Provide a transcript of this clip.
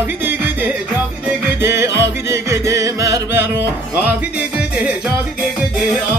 Gidi gidi, cagidi gidi, agidi gidi merbero. Agidi gidi, cagidi gidi.